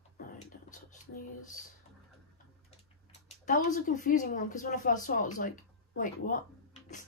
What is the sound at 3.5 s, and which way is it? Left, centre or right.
A woman's voice, left.